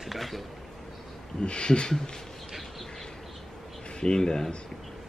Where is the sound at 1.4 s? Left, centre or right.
Left.